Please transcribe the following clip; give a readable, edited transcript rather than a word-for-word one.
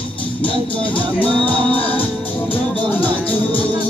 Nang kau dama, ru bam la tu.